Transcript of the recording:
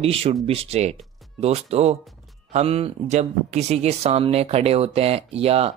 Should be straight. दोस्तों, हम जब किसी के सामने खड़े होते हैं या